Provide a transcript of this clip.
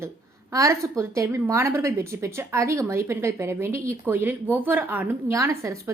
அரசு பொதுத் தேர்வில் மாணவர்கள் வெற்றி பெற்று அதிக மதிப்பெண்கள் பெற வேண்டி இக்கோயிலில் ஒவ்வொரு ஆண்டும் ஞான சரஸ்வதி.